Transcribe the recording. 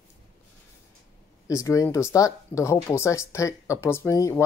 It's going to start. The whole process takes approximately